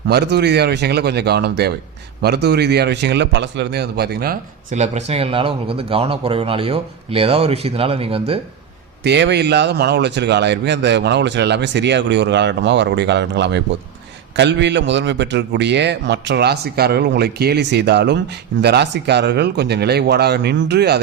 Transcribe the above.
மருத்துவ ரீதியான விஷயங்களில் கொஞ்சம் கவனம் தேவை. மருத்துவ ரீதியான விஷயங்களில் பழசுலேருந்தே வந்து பார்த்திங்கன்னா சில பிரச்சனைகள்னால உங்களுக்கு வந்து கவனக்குறைவுனாலேயோ இல்லை ஏதாவது ஒரு விஷயத்தினால நீங்கள் வந்து தேவையில்லாத மன உளைச்சலுக்கு ஆளாயிருப்பீங்க. அந்த மன உளைச்சல் எல்லாமே சரியாகக்கூடிய ஒரு காலகட்டமாக வரக்கூடிய காலகட்டங்கள் அமைப்போது. கல்வியில் முதன்மை பெற்றிருக்கக்கூடிய மற்ற ராசிக்காரர்கள் உங்களை கேலி செய்தாலும் இந்த ராசிக்காரர்கள் கொஞ்சம் நிலைப்பாடாக நின்று அதை